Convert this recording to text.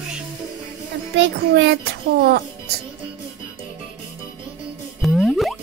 A big red heart.